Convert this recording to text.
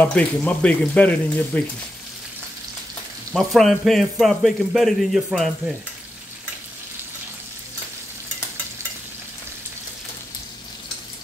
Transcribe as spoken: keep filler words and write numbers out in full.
Bacon, my bacon better than your bacon. My frying pan fry bacon better than your frying pan.